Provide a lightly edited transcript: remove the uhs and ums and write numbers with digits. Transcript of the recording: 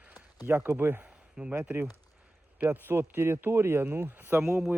Якоби, ну, метрів 500 територія, ну, самому.